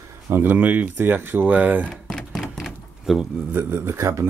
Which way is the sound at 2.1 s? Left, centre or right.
Centre.